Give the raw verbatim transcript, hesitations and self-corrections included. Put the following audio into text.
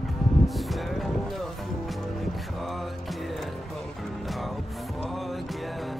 It's fair enough, you wanna cock it, hoping I'll forget.